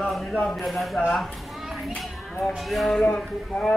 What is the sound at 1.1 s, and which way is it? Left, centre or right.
Children playing, centre.